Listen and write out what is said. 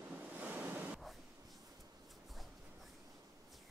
(no speech)